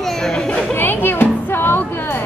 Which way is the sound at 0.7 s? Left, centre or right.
Left.